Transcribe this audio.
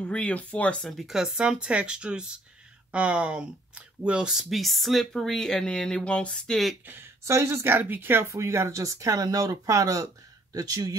Reinforcing, because some textures will be slippery and then it won't stick. So you just got to be careful. You got to just kind of know the product that you